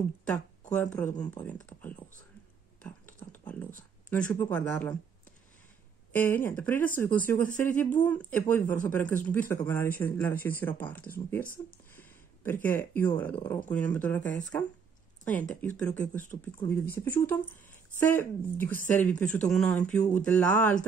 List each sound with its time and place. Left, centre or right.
0.3 s a sound: centre
1.2 s speech: centre
2.8 s a sound: centre
4.1 s speech: centre
6.1 s speech: centre
12.6 s speech: centre